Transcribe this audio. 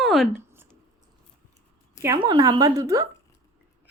কেমন হাম্বা দুধু?